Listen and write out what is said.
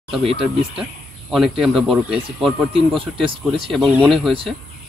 তবে এটার বীজটা অনেকটাই আমরা বড় পেয়েছি। পরপর 3 বছর টেস্ট করেছি এবং মনে হয়েছে।